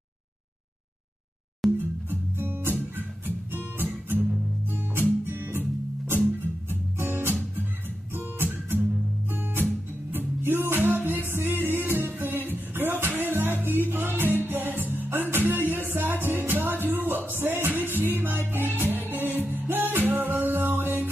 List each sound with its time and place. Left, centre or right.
1.8 s music: right
4.6 s guitar: right
6.7 s music: right